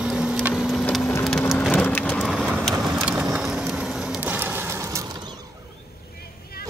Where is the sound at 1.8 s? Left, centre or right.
Left.